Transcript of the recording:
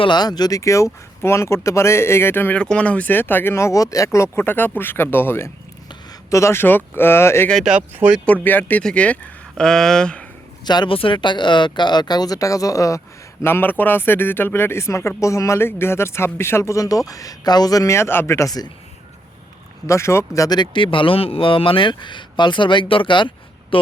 চলা যদি কেউ প্রমাণ করতে পারে এই গাড়িটার মিটার কমানো হয়েছে, তাকে নগদ 1 লক্ষ টাকা পুরস্কার দেওয়া হবে। তো দর্শক, এই গাড়িটা ফরিদপুর বিআরটি থেকে 4 বছরের টাকা কাগজের টাকা নাম্বার করা আছে, digital plate, smart card, প্রথম মালিক, 2026 সাল পর্যন্ত কাগজের মেয়াদ আপডেট আছে। দর্শক, যাদের একটি ভালো মানের পালসার বাইক দরকার।